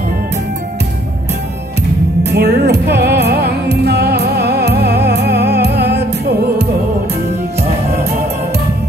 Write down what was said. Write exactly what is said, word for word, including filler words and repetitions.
물황나 저거리가.